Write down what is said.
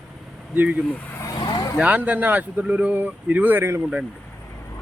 ജീവിക്കുന്നു. ഞാൻ തന്നെ ആശുപത്രിയിലൊരു 20 പേരെങ്കിലും കൊണ്ടുപോയിട്ടുണ്ട്.